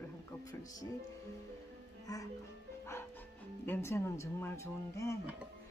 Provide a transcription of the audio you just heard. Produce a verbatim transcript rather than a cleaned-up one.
한 꺼풀씩. 아, 냄새는 정말 좋은데.